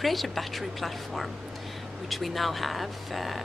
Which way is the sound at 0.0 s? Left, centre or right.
Centre.